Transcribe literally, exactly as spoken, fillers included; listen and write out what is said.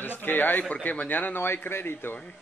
Que hay, porque mañana no hay crédito, ¿eh?